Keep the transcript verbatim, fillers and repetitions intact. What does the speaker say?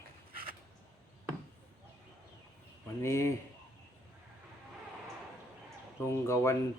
วันนี้ ตรงกับวัน